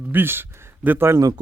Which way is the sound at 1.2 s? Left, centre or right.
Right.